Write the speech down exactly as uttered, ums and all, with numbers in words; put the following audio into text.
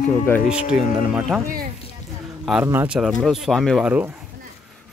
ఒక హిస్టరీ ఉందన్నమాట. అరుణాచలంలో స్వామివారు.